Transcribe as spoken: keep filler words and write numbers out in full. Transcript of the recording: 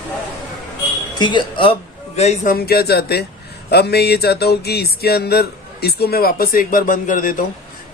ठीक है। अब गाइज हम क्या चाहते हैं, अब मैं ये चाहता हूँ कि इसके अंदर इसको मैं वापस से एक बार बंद कर देता हूँ।